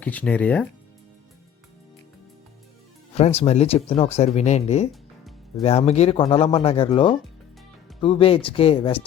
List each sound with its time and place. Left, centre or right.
0.0 s speech: centre
3.2 s speech: centre
4.9 s music: centre
5.6 s speech: centre